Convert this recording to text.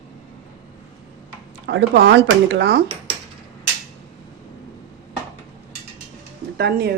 அடுப்பை ஆன் பண்ணிக்கலாம். தண்ணியை.